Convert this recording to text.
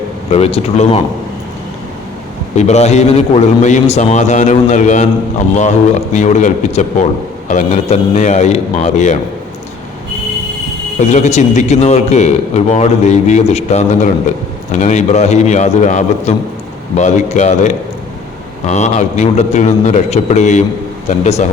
പ്രവചിച്ചിട്ടുള്ളതുമാണ്. ഇബ്രാഹീമിന് കുളിർമയും സമാധാനവും നൽകാൻ അള്ളാഹു അഗ്നിയോട് കൽപ്പിച്ചപ്പോൾ അതങ്ങനെ തന്നെയായി മാറുകയാണ്. ഇതിലൊക്കെ ചിന്തിക്കുന്നവർക്ക് ഒരുപാട് ദൈവിക ദൃഷ്ടാന്തങ്ങളുണ്ട്. അങ്ങനെ ഇബ്രാഹിം യാതൊരു ആപത്തും ബാധിക്കാതെ ആ അഗ്നികുണ്ഡത്തിൽ നിന്ന് രക്ഷപ്പെടുകയും തന്റെ